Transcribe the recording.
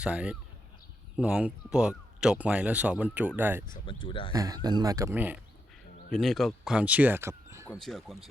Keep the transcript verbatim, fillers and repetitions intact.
สายน้องพวกจบใหม่แล้วสอบบรรจุได้ สอบบรรจุได้ อ่านั่นมากับแม่ อยู่นี่ก็ความเชื่อครับ ความเชื่อความเชื่อ